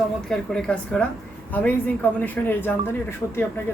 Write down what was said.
চমৎকার করে কাজ করা, আমেজিং কম্বিনেশনের এই জামদানি, এটা সত্যি আপনাকে।